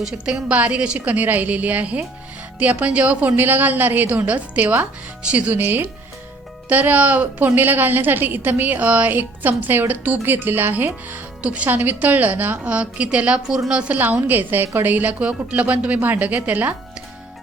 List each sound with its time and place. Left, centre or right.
0.0 s a woman's voice: centre